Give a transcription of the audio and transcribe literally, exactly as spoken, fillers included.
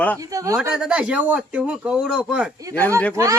મોટા દાદા જેવો જ તે હું કવડો પણ. એમ રેકોર્ડ.